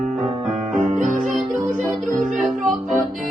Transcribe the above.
Друже, друже, друже, крокодил.